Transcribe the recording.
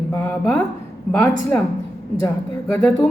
বাবা, বাঁচলাম। যাতা গদা।